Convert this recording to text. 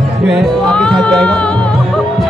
जो है आपके साथ जाएगा।